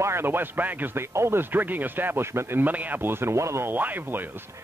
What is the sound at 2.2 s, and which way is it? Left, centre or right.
Speech, right.